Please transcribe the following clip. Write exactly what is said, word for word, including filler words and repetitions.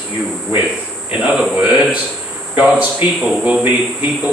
You with. In other words, God's people will be people.